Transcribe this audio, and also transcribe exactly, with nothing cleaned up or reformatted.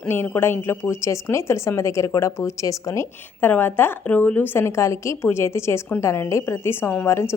నేను కూడా ఇంట్లో పూజ చేసుకుని తులసమ్మ దగ్గర కూడా పూజ చేసుకుని తర్వాత రోలు శనికాలకి పూజ అయితే చేసుకుంటానండి. ప్రతి సోమవారం.